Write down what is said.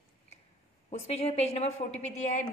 उस पर जो है पेज नंबर 40 पे दिया है।